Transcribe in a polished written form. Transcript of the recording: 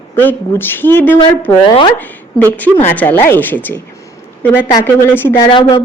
গুছিয়ে দেওয়ার পর দেখছি মাচালা এসেছে। এবার তাকে বলেছি দাঁড়াও বাবু।